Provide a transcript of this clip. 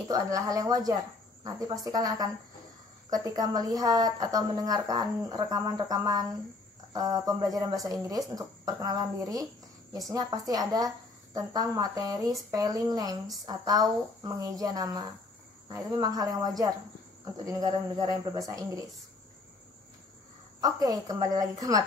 Itu adalah hal yang wajar. Nanti pasti kalian akan ketika melihat atau mendengarkan rekaman-rekaman pembelajaran bahasa Inggris untuk perkenalan diri, biasanya pasti ada tentang materi spelling names atau mengeja nama. Nah, itu memang hal yang wajar untuk di negara-negara yang berbahasa Inggris. Oke, kembali lagi ke materi.